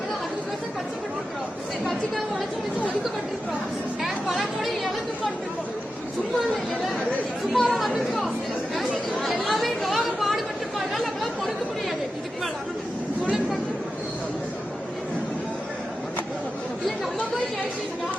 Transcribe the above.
60 வருஷம் கஷ்டப்பட்டிருக்கிறோம். கட்சிக்காக உழைச்சு உழைச்சு ஒதுக்கப்பட்டிருக்கிறோம். பல கோடி இழந்து கொண்டிருக்கோம். சும்மா இல்லை, சும்மாவா வந்திருக்கோம்? எல்லாமே நாங்க பாடுபட்டிருக்கோம். அதனால நம்மளால பொறுக்க முடியாது. இதுக்கு மேல சொல்லுங்க. இல்ல, நம்ம போய் கேட்கீங்களா?